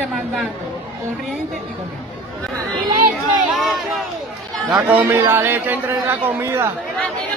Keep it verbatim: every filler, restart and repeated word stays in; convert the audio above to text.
Demandando corriente y comida. La comida, leche entre la comida.